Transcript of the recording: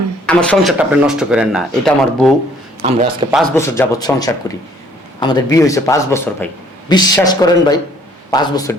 আমার সংসারটা আপনি নষ্ট করেন না। এটা আমার বউ, আমরা আজকে 5 বছর যাবত সংসার করি, আমাদের বিয়ে হয়েছে 5 বছর ভাই, বিশ্বাস করেন ভাই, 5 বছর।